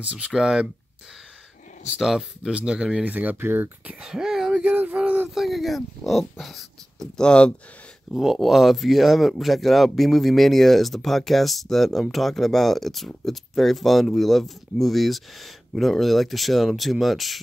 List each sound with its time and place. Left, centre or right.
0.0 s speech: centre
2.0 s speech: centre
3.2 s speech: right
4.0 s a sound: centre
4.6 s a sound: right
5.3 s speech: centre
7.2 s speech: centre
8.1 s speech: centre